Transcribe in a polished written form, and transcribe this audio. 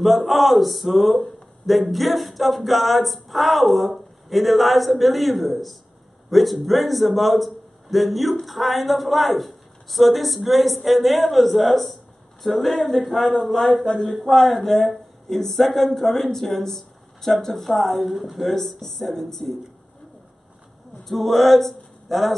But also the gift of God's power in the lives of believers, which brings about the new kind of life. So this grace enables us to live the kind of life that is required there in 2 Corinthians chapter 5, verse 17. Two words that are